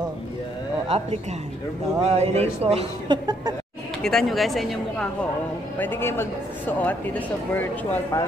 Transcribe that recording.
Oh, applicant. Oh, yun ko. Kita nyo guys, sa inyong mukha ko. Oh. Pwede kayo magsuot dito sa virtual para.